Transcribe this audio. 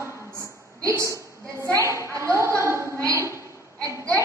Which doesn't allow the movement at that.